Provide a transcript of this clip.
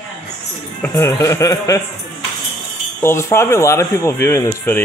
Well, there's probably a lot of people viewing this video.